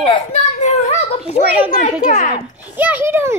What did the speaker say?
He does not know how to play He's right now gonna pick his side. Yeah, he does.